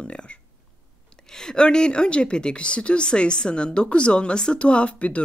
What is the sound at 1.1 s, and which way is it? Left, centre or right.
A woman's voice, centre.